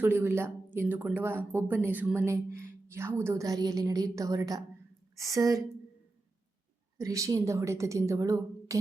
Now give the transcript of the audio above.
ಸುಳಿವಿಲ್ಲ ಎಂದುಕೊಂಡವ ಒಬ್ಬನೇ ಸುಮ್ಮನೆ ಯಾವುದೋ ದಾರಿಯಲ್ಲಿ ನಡೆಯುತ್ತಾ ಹೊರಟ. ಸರ್! ರಿಷಿಯಿಂದ ಹೊಡೆತ ತಿಂದವಳು.